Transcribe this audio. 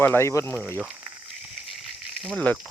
ว่าไหลเบิดมื้ออยู่ มันเลิก